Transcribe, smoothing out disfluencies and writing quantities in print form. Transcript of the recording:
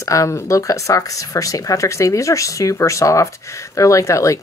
Low cut socks for St. Patrick's Day. These are super soft. They're like that like